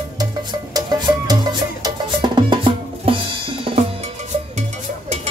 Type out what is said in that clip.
(no speech)